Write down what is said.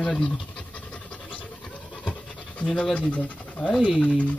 El gatito. Mira el gatito. Ay.